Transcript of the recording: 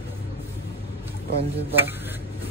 Bence de.